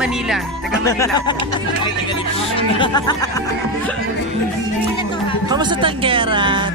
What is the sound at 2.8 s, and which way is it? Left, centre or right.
Speech, centre.